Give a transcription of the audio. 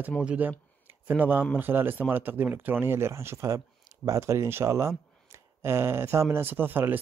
الموجودة في النظام من خلال استمارة التقديم الإلكترونية اللي راح نشوفها بعد قليل إن شاء الله. ثامنا، ستظهر.